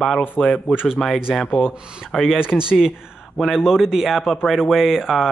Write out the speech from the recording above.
Bottle Flip, which was my example. You guys can see when I loaded the app up right away,